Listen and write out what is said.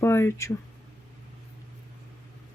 Паичу.